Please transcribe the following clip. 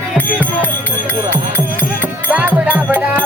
டாபு டாபு.